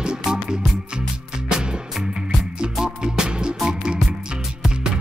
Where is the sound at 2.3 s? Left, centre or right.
Centre.